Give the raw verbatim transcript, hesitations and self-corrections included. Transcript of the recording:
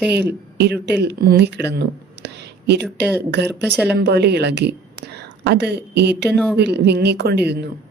ഇരുട്ടിൽ മുങ്ങിക്കിടന്നു. ഇരുട്ട് ഗർഭജലം പോലെ ഇളകി. അത് ഈറ്റുനോവിൽ വിങ്ങിക്കൊണ്ടിരുന്നു.